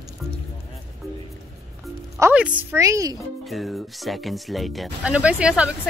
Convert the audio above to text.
Oh, it's free! 2 seconds later. Ano ba yung sinasabi ko sa